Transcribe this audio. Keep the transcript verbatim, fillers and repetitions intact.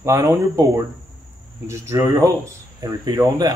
Line on your board and just drill your holes and repeat on down.